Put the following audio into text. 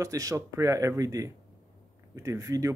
Just a short prayer every day with a video.